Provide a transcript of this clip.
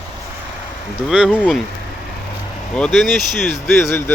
Двигун 1,6 дизель.